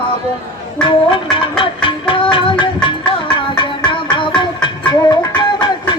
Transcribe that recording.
ஓம் நம சிவாய சிவாய நம ஓம் நம.